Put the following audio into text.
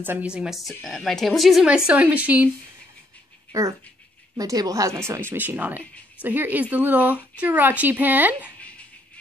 I'm using my table's using my sewing machine, or my table has my sewing machine on it. So here is the little Jirachi pen.